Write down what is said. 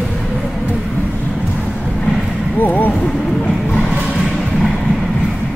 Oo.